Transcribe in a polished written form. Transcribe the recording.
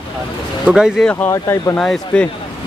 तो गाइस ये heart type बना है इस पर।